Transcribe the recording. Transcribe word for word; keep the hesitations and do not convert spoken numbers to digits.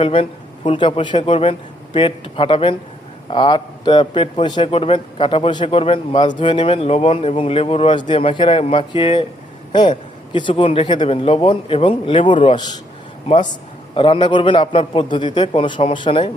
ফেলবেন, ফুলকা পরিষ্কার করবেন, পেট ফাটাবেন, আর পেট পরিষ্কার করবেন, কাটা পরিষ্কার করবেন, মাছ ধুয়ে নেবেন, লবণ এবং লেবুর রস দিয়ে মাখিয়ে মাখিয়ে হ্যাঁ কিছুক্ষণ রেখে দেবেন। লবণ এবং লেবুর রস। মাছ রান্না করবেন আপনার পদ্ধতিতে, কোনো সমস্যা নেই।